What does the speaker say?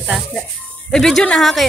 Ta. Eh, video na ha kay.